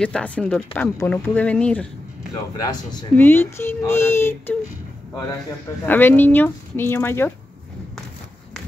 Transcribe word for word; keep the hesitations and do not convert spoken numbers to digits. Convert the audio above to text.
Yo estaba haciendo el pan, pues no pude venir. Los brazos se Mi chinito. Ahora sí, ahora sí. A ver, niño, niño mayor.